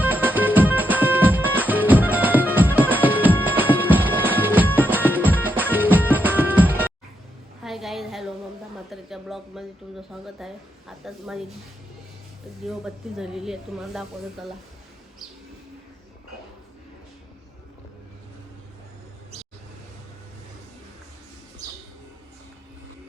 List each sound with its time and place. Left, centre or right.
0.0 s music: centre
7.6 s a sound: centre
10.1 s speech: centre
12.6 s speech: centre